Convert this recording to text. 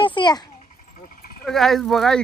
या. गाईज बघा.